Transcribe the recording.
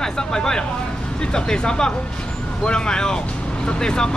爱300块啦，这10块300块，无人爱哦，10块300。